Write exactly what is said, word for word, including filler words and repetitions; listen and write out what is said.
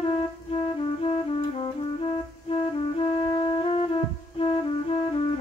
(no speech)